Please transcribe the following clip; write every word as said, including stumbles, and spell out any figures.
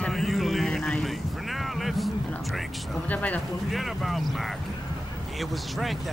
You leave it to me. For now, let's drink some. ผมจะไปกับคุณ Forget about Micah. It was drink that.